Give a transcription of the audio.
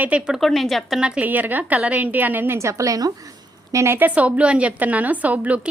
అయితే ఇప్పుడు కూడా నేను చెప్తున్నా క్లియర్గా కలర్ ఏంటి అనేది నేను చెప్పలేను. నేనైతే సోప్ బ్లూ అని చెప్తున్నాను. సోప్ బ్లూకి.